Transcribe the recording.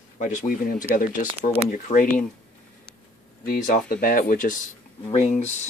By just weaving them together, just for when you're creating these off the bat with just rings.